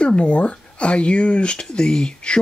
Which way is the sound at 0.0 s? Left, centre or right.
Left.